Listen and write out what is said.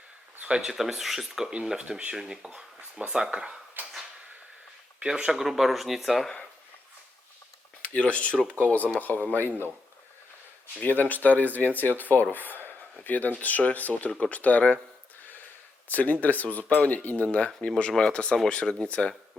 Słuchajcie, tam jest wszystko inne w tym silniku. Jest masakra. Pierwsza gruba różnica. Ilość śrub koło zamachowe ma inną. W 1.4 jest więcej otworów. W 1.3 są tylko 4. Cylindry są zupełnie inne, mimo że mają tę samą średnicę.